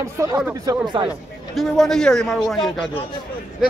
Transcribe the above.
Son have to be circumcised. Do we want to hear him or we want to hear God's words?